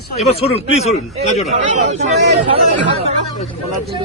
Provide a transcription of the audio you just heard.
এবার সরুন, প্লিজ সরুন, কাজ ওটা।